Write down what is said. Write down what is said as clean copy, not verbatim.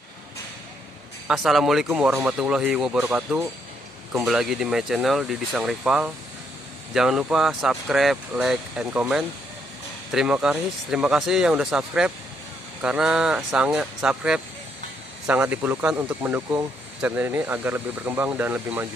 Assalamualaikum warahmatullahi wabarakatuh. Kembali lagi di my channel Didi Sang Rival. Jangan lupa subscribe, like, and comment. Terima kasih yang udah subscribe, karena sangat subscribe sangat diperlukan untuk mendukung channel ini agar lebih berkembang dan lebih maju.